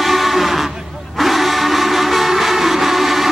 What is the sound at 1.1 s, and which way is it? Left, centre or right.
Music, centre.